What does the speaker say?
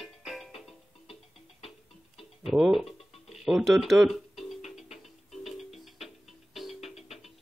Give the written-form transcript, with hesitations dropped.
Oh, oh, tut, tut.